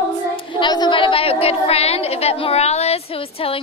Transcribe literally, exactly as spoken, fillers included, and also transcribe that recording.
I was invited by a good friend, Yvette Morales, who was telling